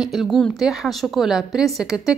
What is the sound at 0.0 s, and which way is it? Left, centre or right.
A woman's voice, centre.